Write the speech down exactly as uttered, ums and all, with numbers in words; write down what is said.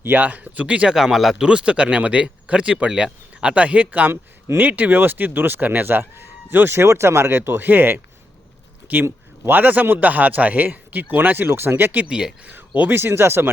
या चुकीच्या कामाला दुरुस्त करण्यामध्ये खर्ची पडल्या. आता हे काम नीट व्यवस्थित दुरुस्त करण्याचा जो शेवटचा मार्ग आहे तो हे आहे की वादाचा मुद्दा हाच आहे की कोणाची लोकसंख्या किती आहे. ओबीसींचं असं.